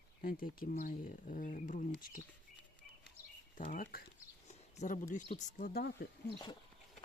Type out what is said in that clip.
Гляньте, які має брунічки. Так. Зараз буду їх тут складати, тому що.